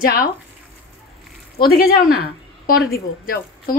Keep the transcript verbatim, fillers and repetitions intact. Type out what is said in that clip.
যাও ওদিকে যাও না, পরে দিব, যাও। তোমার।